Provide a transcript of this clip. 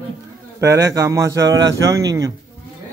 Pérez, vamos a hacer oración, niño.